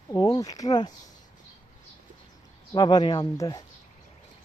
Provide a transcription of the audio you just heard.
Oltre la variante.